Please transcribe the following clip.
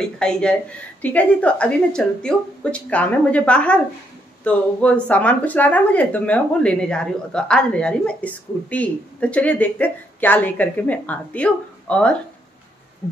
खाई जाए। ठीक है जी, तो अभी मैं चलती हूँ, कुछ काम है मुझे बाहर, तो वो सामान कुछ लाना है मुझे, तो मैं वो लेने जा रही हूँ। तो आज ले जा रही हूँ मैं स्कूटी। तो चलिए देखते हैं क्या लेकर के मैं आती हूँ। और।